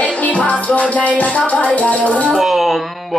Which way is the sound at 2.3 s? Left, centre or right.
Centre.